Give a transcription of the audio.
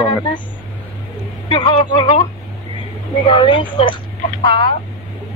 Banget. 120 dikali A.